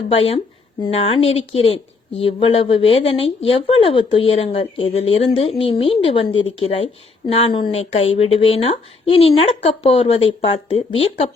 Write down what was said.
பயம்? நான் இருக்கிறேன். இவ்வளவு வேதனை, எவ்வளவு துயரங்கள், இதிலிருந்து நீ மீண்டு வந்திருக்கிறாய். நான் உன்னை கைவிடுவேனா? இனி நடக்கப் போவதை பார்த்து வியக்க.